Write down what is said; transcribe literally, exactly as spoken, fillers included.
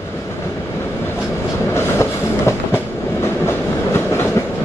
(no speech)